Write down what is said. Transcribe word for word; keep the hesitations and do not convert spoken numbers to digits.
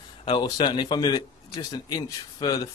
Uh, or certainly if I move it just an inch further.